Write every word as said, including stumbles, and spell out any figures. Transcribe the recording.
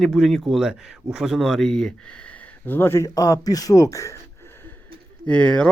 Не буде ніколи у фазанарії. Значить, а пісок е,